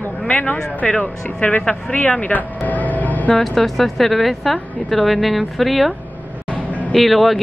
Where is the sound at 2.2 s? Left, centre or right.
Left.